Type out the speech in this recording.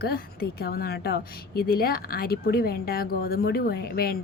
തേക്കാവുന്നതാണ് കേട്ടോ. ഇതിൽ അരിപ്പൊടി വേണ്ട, ഗോതമ്പൊടി വേണ്ട.